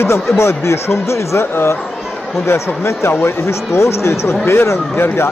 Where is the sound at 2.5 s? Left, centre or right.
Left.